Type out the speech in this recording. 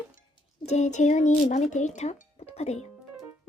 이제 재현이 마메테 1차 포토카드예요.